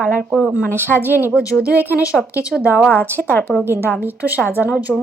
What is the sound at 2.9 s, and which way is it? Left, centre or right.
Speech, left.